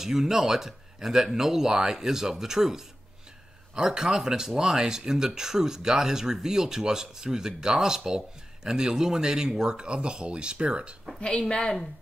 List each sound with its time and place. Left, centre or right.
0.0 s speech: centre; by 11.0 s right
11.2 s a woman's voice: centre